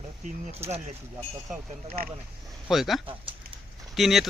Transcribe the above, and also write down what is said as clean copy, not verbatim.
तीन येतं झाले तिची, आता चौथ्यांदा गाभण आहे. होय का? हा. तीन येत.